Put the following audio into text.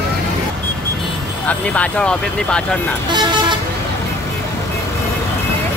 આપની પાછળ, ઓફિસની પાછળના.